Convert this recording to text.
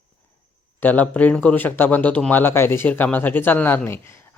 त्याला प्रिंट करू शकता, पण तो तुम्हाला कायदेशीर कामासाठी चालणार नाही.